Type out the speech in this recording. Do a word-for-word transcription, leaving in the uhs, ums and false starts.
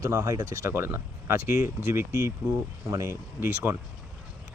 না হয় এটা চেষ্টা করে না। আজকে যে ব্যক্তি পুরো মানে যে ইস্কন।